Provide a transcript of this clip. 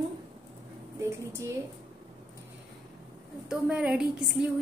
देख लीजिए। तो मैं रेडी किस लिए हुई?